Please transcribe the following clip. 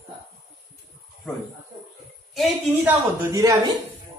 প্ৰয়োগ। এই তিনিটা পদ্ধতিৰে আমি।